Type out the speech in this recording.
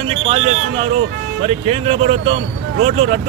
పాలు చేస్తున్నారు. మరి కేంద్ర ప్రభుత్వం రోడ్లు రద్దు.